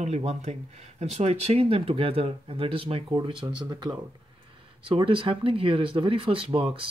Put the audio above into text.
Only one thing. And so I chain them together, and that is my code which runs in the cloud. So what is happening here is the very first box.